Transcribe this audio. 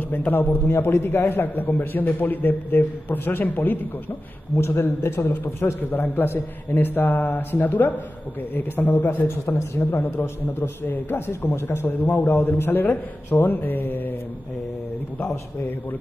Ventana de oportunidad política es la conversión de profesores en políticos, ¿no? Muchos, de hecho, de los profesores que os darán clase en esta asignatura, o que están dando clase, de hecho, están en esta asignatura en otros clases, como es el caso de Edu Maura o de Luis Alegre, son diputados por el